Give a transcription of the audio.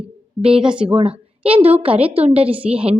ಬೇಗ ಸಿಗೋಣ ಎಂದು ಕರೆ ತುಂಡರಿಸಿ.